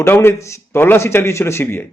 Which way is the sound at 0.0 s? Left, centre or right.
Left.